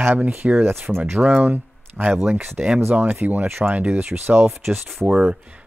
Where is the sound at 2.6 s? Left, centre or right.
Right.